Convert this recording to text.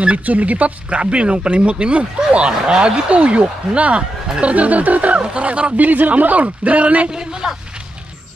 Litson lagi, Paps. Grabe nang panimot nimo. Wara, gituyok na. Tara, tara, tara, tara, tara. Tara, tara. Bilin sa Ang motor, dire ra ni.